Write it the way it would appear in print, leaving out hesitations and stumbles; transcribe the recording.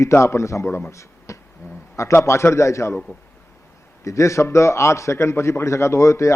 ગીતા આપણને સાંભળવા મળશે. આટલા પાછળ જાય છે આ લોકો કે જે શબ્દ 8 સેકન્ડ પછી પકડી શકાતો હોય તે.